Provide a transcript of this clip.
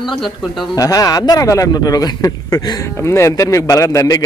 కట్టుకుంటాం. అందరూ అనాలనుకుంటారు. ఎంత మీకు బలగం దండి.